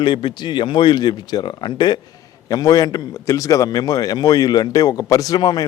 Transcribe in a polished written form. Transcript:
వేయించి ఎంఓయూలు చేయించారు. అంటే ఎంఓయూ అంటే తెలుసు కదా, ఎంఓయూలు అంటే ఒక పరిశ్రమ మేము.